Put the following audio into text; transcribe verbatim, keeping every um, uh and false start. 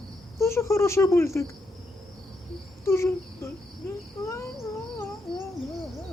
Дуже хороший мультик. Дуже.